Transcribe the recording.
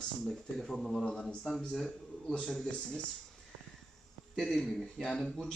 Kısımdaki telefon numaralarınızdan bize ulaşabilirsiniz. Dediğim gibi yani bu.